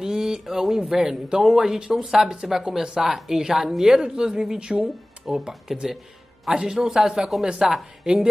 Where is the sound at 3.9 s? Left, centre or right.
Right.